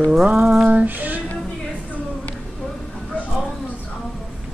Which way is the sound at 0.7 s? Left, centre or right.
Right.